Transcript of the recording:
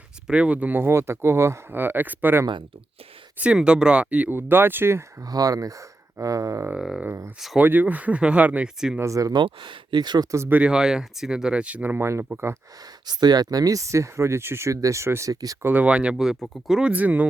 з приводу мого такого експерименту. Всім добра і удачі, гарних сходів, гарних цін на зерно. Якщо хто зберігає, ціни, до речі, нормально поки стоять на місці. Вроді чуть-чуть десь щось, якісь коливання були по кукурудзі. Ну,